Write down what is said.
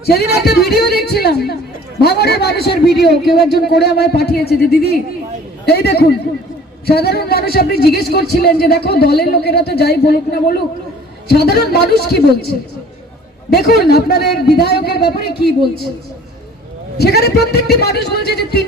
সেদিন একটা ভিডিও দেখছিলাম, ভাঙড়ের মানুষের ভিডিও কেউ একজন করে আমায় পাঠিয়েছে যে দিদি এই দেখুন, সাধারণ মানুষ, আপনি জিজ্ঞেস করছিলেন যে দেখো দলের লোকেরা তো যাই বলুক না বলুক, সাধারণ মানুষ কি বলছে, দেখুন আপনাদের বিধায়কের ব্যাপারে কি বলছে। সেখানে প্রত্যেকটি মানুষ বলছে যে